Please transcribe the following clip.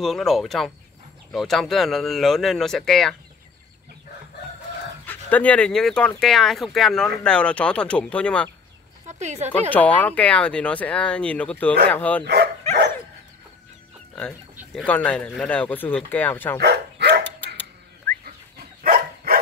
Hướng nó đổ vào trong. Đổ trong tức là nó lớn lên nó sẽ ke. Tất nhiên thì những cái con ke hay không ke nó đều là chó thuần chủng thôi, nhưng mà con chó nó ke thì nó sẽ nhìn nó có tướng đẹp hơn. Đấy, những con này nó đều có xu hướng ke vào trong.